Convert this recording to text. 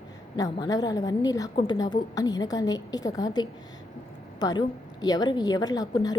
నా మనవరాలవన్నీ లాక్కుంటున్నావు అని వెనకాలనే ఇక కార్తీక్, పారు ఎవరివి ఎవరు లాక్కున్నారు?